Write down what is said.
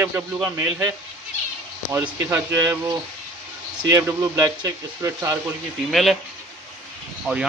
FW का mail है और इसके साथ जो है वो CFW black check split charcoal की फीमेल है। और यहाँ।